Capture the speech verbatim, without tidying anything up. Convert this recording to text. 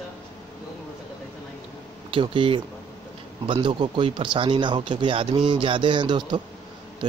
क्योंकि बंदों को कोई परेशानी ना हो, क्योंकि आदमी ज़्यादा हैं दोस्तों। तो।